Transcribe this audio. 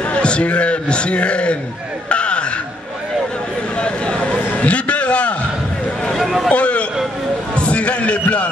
Sirène, sirène. Ah. Libera oyo Sirène Leblanc.